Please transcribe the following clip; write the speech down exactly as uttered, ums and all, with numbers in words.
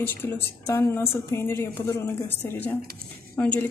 Beş kilo sütten nasıl peynir yapılır onu göstereceğim. Öncelikle